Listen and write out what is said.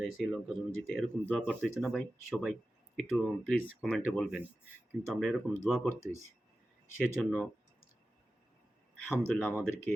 শ্রীলঙ্কা যেন জিতে, এরকম দোয়া করতে হয়েছে না ভাই? সবাই একটু প্লিজ কমেন্টে বলবেন। কিন্তু আমরা এরকম দোয়া করতে হয়েছে, সেজন্য আলহামদুলিল্লাহ আমাদেরকে।